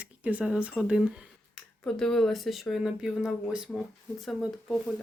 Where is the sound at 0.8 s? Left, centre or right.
Centre.